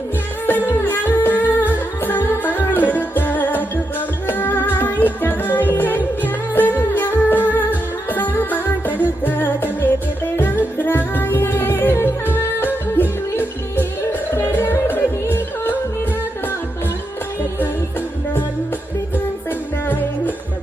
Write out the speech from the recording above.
สัญญา สาบานจะรักเธอทุกลมหายใจ สัญญา สาบานจะรักเธอจะไม่เปลี่ยนไปรักใคร ชีวิตนี้จะร้ายจะดีขอให้รักตลอดไป จะทางเส้นนั้นหรือทางเส้นไหน